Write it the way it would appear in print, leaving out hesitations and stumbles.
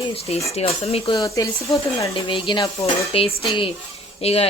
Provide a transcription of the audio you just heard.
టేస్టీగా వస్తుంది. మీకు తెలిసిపోతుందండి వేగినప్పుడు టేస్టీ. ఇక.